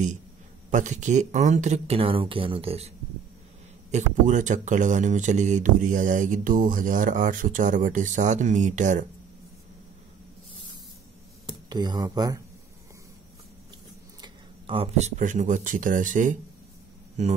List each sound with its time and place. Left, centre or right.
0.7 s speech: right
3.9 s speech: right
11.7 s speech: centre
14.2 s speech: right